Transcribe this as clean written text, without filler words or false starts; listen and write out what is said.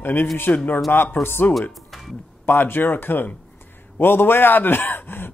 And if you should or not pursue it by Jericun. Well, the way I